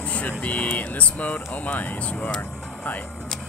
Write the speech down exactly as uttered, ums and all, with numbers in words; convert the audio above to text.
Should be in this mode. Oh my, yes you are. Hi.